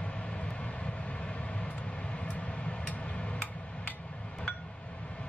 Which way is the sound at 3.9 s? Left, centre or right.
Left.